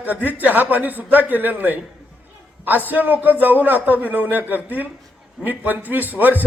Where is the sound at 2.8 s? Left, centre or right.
Right.